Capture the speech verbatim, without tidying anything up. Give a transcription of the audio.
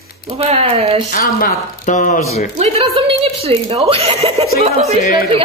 No weź. Amatorzy. No i teraz do mnie nie przyjdą. Przyjdą, przyjdą.